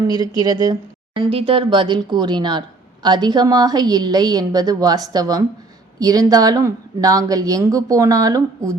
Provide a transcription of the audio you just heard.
இருக்கிறது? பண்டிதர் பதில் கூறினார். அதிகமாக இல்லை என்பது வாஸ்தவம். இருந்தாலும் நாங்கள் எங்கு போனாலும்.